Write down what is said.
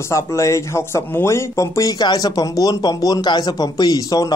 រស័ព្ទលេខ61 799 997។